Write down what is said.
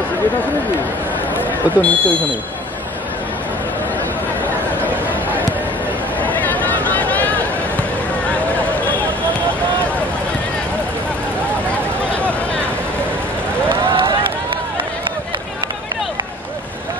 ওই তো নিচে ওইখানে।